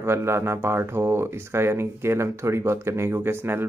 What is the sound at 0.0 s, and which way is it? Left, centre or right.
Speech, right.